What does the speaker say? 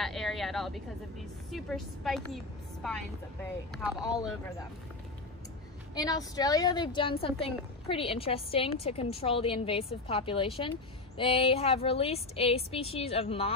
Area at all because of these super spiky spines that they have all over them. In Australia, they've done something pretty interesting to control the invasive population. They have released a species of moth.